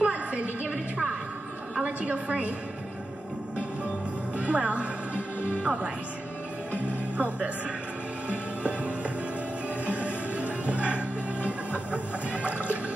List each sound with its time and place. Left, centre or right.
0.0 s a sound: right
1.8 s a woman's voice: right
4.4 s speech: right
7.2 s speech: right
8.3 s music: right